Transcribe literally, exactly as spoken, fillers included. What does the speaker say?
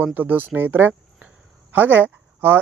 ಸ್ನೇಹಿತರೆ. ಹಾಗೆ.